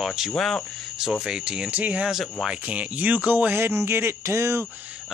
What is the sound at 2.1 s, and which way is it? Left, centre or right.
Speech, centre.